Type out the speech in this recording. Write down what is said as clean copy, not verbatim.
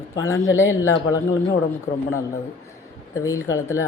பழங்களே எல்லா பழங்களுமே உடம்புக்கு ரொம்ப நல்லது. இந்த வெயில் காலத்தில்.